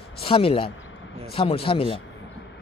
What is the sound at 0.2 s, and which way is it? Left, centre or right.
A man's voice, centre.